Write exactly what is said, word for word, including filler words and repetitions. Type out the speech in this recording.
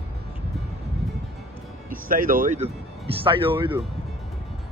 Isso aí doido. Isso aí doido.